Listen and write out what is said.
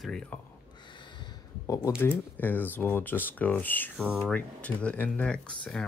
3 all. What we'll do is we'll just go straight to the index and